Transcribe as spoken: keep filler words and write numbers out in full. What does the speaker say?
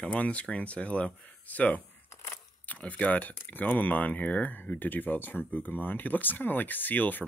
Come on the screen, say hello. So, I've got Gomamon here, who digivolves from Bukamon. He looks kind of like Seal from